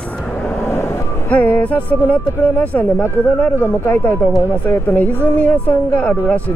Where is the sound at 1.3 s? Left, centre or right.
Left.